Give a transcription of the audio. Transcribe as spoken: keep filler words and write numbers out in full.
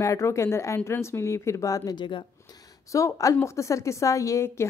Metro के अंदर entrance मिली, फिर बाद में जगह। सो अल मुख्तसर किस्सा ये कि।